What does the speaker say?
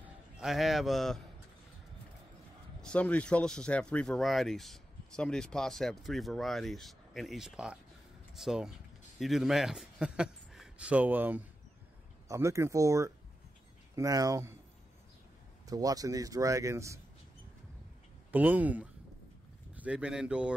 I have some of these trellises have three varieties. Some of these pots have three varieties in each pot. So you do the math. So I'm looking forward now to watching these dragons bloom. They've been indoors.